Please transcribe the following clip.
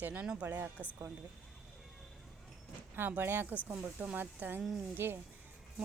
ಜನನೂ ಬಳೆ ಹಾಕಿಸ್ಕೊಂಡ್ವಿ. ಆ ಬಳೆ ಹಾಕಿಸ್ಕೊಂಬಿಟ್ಟು ಮತ್ತು ಹಂಗೆ.